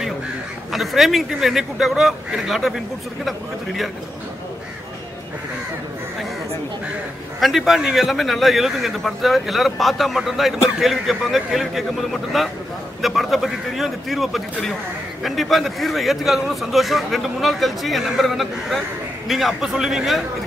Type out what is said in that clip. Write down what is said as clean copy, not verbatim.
தெரியும். அந்த ஃப்ரேமிங் டீமில் என்னை கூப்பிட்டா கூட எனக்கு lot of inputs இருக்குது, நான் கொடுக்கறது ரெடியாக இருக்கேன். கண்டிப்பாக நீங்கள் எல்லாமே நல்லா எழுதுங்க. இந்த படத்தை எல்லாரும் பார்த்தா மட்டும்தான் இது மாதிரி கேள்வி கேட்பாங்க. கேள்வி கேட்கும் போது மட்டும்தான் இந்த படத்தை பற்றி தெரியும், இந்த தீர்வை பற்றி தெரியும். கண்டிப்பாக இந்த தீர்வை ஏற்றுக்காதவங்களும் சந்தோஷம். 2-3 நாள் கழிச்சு என் நம்பர் வேணால் கொடுக்குறேன், நீங்கள் அப்போ சொல்லுவீங்க இது.